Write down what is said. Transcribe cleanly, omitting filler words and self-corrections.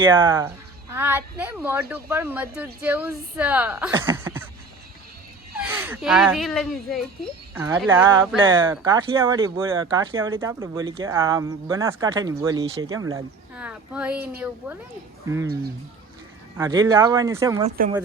હાથ ને મોઢું પણ મજૂર જેવું જ છે. એવી રીલ અમે જોઈ હતી. હા, એટલે આ આપણે કાઠિયાવાડી કાઠિયાવાડી તો આપણે બોલી કે આ બનાસકાંઠાની બોલી છે, કેમ લાગે? હા, ભઈ ને એવું બોલે ને. આ રીલ આવવાની છે મસ્ત મજા.